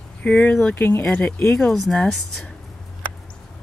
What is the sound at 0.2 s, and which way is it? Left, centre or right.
Speech, centre.